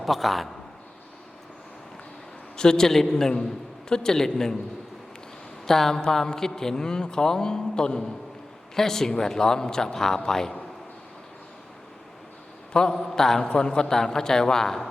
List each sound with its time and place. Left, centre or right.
0.0 s a man's voice: centre
2.6 s a man's voice: centre
5.6 s a man's voice: centre
12.7 s a man's voice: centre
13.0 s a man's voice: centre
13.4 s a man's voice: left